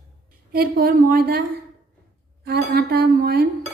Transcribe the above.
এরপর ময়দা আর আটা ময়ান।